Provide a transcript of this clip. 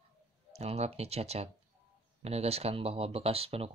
Menganggapnya cacat, menegaskan bahwa bekas pendukung.